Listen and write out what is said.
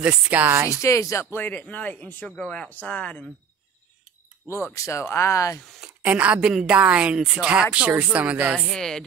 The sky. She stays up late at night and she'll go outside and look. So I've been dying to capture some of this.